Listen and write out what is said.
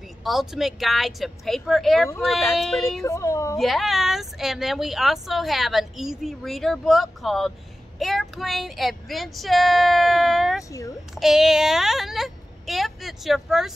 The Ultimate Guide to Paper Airplanes. Ooh, that's pretty cool. Yes, and then we also have an easy reader book called Airplane Adventure. Cute. And if it's your first